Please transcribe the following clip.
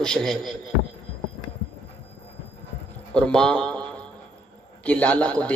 खुश है और माँ के लाला को।